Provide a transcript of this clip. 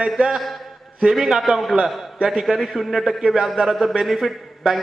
Saving अकाउंटला त्या ठिकाणी 0% व्याजदराचं बेनिफिट.